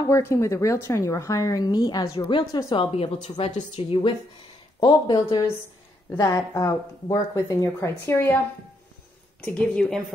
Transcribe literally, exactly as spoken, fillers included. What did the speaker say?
Working with a realtor and you are hiring me as your realtor, so I'll be able to register you with all builders that uh, work within your criteria to give you information.